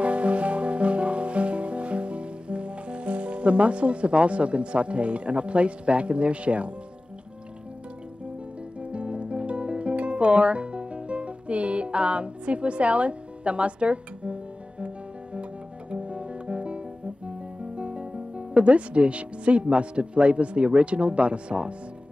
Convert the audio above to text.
The mussels have also been sautéed and are placed back in their shells. For the seafood salad, the mustard. For this dish, seed mustard flavors the original butter sauce.